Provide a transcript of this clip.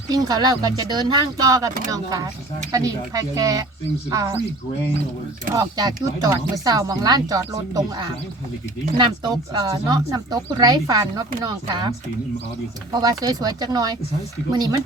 กินข้าวแล้วก็จะเดินทางต่อกับพี่น้องค่ะอันนี้ไผแก ออกจากจุดจอดเมื่อเช้าหมองลานจอดรถตรง น้ำตกเนาะน้ำตกไร้ฟันเนาะพี่น้องค่ะ เพราะว่าสวยๆจักหน่อยมื้อนี้มัน